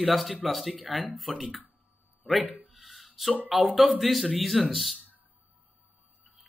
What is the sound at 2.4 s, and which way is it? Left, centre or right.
Speech, right.